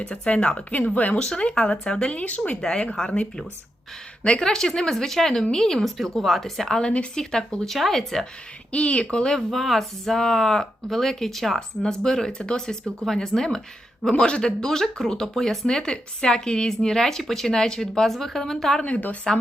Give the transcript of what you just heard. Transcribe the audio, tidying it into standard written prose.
Цей навик. Він вимушений, але це в дальнішому йде як гарний плюс. Найкраще з ними, звичайно, мінімум спілкуватися, але не всіх так виходить. І коли у вас за великий час назбирується досвід спілкування з ними, ви можете дуже круто пояснити всякі різні речі, починаючи від базових елементарних до самих.